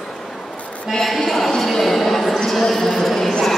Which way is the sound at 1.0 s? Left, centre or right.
Centre.